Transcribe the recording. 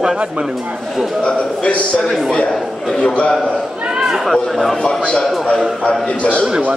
I had money, we would go. That the best selling beer in Uganda was manufactured by an Iteso.